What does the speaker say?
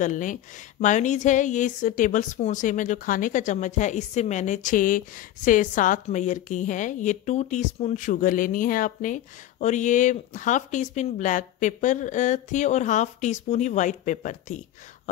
कर लें। मायोनीज़ है ये इस टेबल स्पून से मैं जो खाने का चम्मच है इससे मैंने 6 से 7 मेजर की हैं। ये 2 टीस्पून शुगर लेनी है आपने और ये half teaspoon black pepper थी और हाफ टी स्पून ही वाइट पेपर थी।